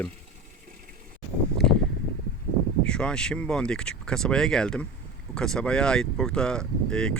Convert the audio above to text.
Şu an Shimbon diye küçük bir kasabaya geldim. Bu kasabaya ait burada.